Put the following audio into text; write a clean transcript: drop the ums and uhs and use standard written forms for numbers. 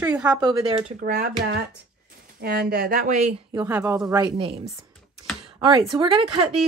Sure you hop over there to grab that, and that way you'll have all the right names. All right, so we're gonna cut these.